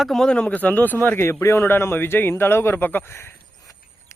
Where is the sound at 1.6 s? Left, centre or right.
Left.